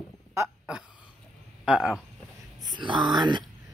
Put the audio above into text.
Uh-oh. Uh-oh. Slime.